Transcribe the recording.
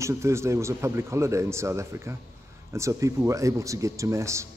Thursday was a public holiday in South Africa, and so people were able to get to Mass.